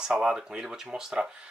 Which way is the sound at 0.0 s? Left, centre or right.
Centre.